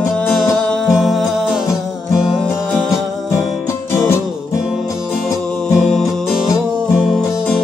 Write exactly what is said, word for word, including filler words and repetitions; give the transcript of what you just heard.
ओ।